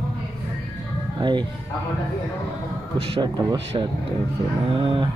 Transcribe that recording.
Ai, push shot, double shot, ok na.